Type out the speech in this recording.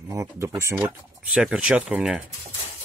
Ну, вот, допустим, вот вся перчатка у меня.